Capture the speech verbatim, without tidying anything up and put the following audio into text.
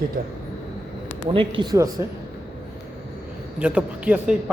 এটা অনেক কিছু আছে, যত পাখি আছে। এই।